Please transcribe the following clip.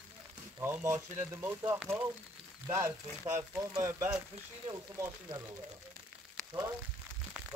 ها، ماشین دمو تا، خب، برف، ترسم برف بشینه و تو ماشین رو تا. ها؟